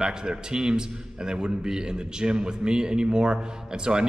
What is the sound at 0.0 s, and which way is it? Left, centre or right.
A man's voice, right.